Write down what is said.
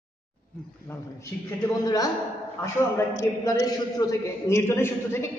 শিক্ষার্থী বন্ধুরা, আসো আমরা কেপলারের সূত্র থেকে, নিউটনের সূত্র থেকে।